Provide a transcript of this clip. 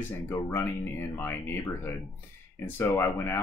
And go running in my neighborhood. And so I went out.